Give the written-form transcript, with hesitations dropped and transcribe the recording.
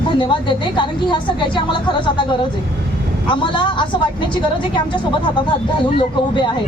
धन्यवाद देते, कारण की ह्या सगळ्याची आम्हाला खरंच आता गरज आहे. आम्हाला असं वाटण्याची गरज आहे की आमच्यासोबत हातात हात घालून लोक उभे आहेत.